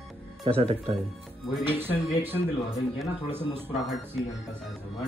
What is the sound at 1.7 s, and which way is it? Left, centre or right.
Speech, centre.